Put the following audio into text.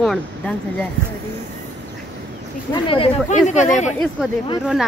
कौन ढंग से जाए। इसको देखो, इसको देखो, इसको देखो, रोना।